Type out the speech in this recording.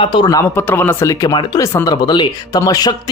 ಅವರು ನಾಮಪತ್ರವನ್ನು ಸಲ್ಲಿಕೆ ಮಾಡಿದ್ರು. ಈ ಸಂದರ್ಭದಲ್ಲಿ ತಮ್ಮ ಶಕ್ತಿ.